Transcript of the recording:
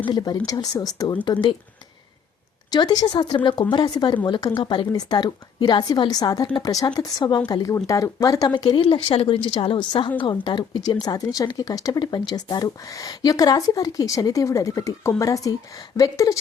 ఇబ్బందులు భరించవలసి వస్తూ ఉంటుంది. జ్యోతిష శాస్త్రంలో కుంభరాశి వారి మూలకంగా పరిగణిస్తారు. ఈ రాశి వాళ్ళు సాధారణ ప్రశాంతత స్వభావం కలిగి ఉంటారు. వారు తమ కెరీర్ లక్ష్యాల గురించి చాలా ఉత్సాహంగా ఉంటారు. విజయం సాధించడానికి కష్టపడి పనిచేస్తారు. ఈ యొక్క రాశి వారికి శనిదేవుడు అధిపతి. కుంభరాశి వ్యక్తులు.